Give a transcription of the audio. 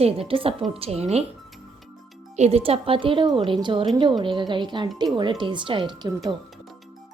ചെയ്തിട്ട് സപ്പോർട്ട് ചെയ്യണേ. ഇത് ചപ്പാത്തിയുടെ കൂടെയും ചോറിന്റെ കൂടെയൊക്കെ കഴിക്കാൻ അടിപൊളി ടേസ്റ്റ് ആയിരിക്കും കേട്ടോ.